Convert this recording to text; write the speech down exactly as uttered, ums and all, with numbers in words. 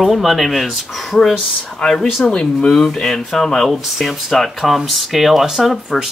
Everyone, my name is Chris. I recently moved and found my old stamps dot com scale. I signed up for